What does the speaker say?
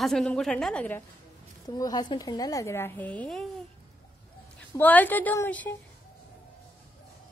घास में तुमको ठंडा लग रहा है? तुमको घास में ठंडा लग रहा है? बोल तो दो मुझे।